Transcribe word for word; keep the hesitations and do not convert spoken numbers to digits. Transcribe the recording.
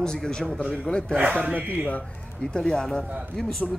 Musica, diciamo tra virgolette, alternativa italiana, io mi sono